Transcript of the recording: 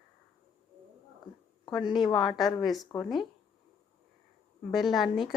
కొన్ని వాటర్ వేసుకొని బెల్లాన్ని.